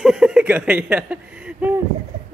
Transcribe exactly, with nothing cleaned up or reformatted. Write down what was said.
Cười.